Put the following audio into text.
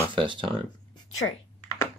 My first time. True.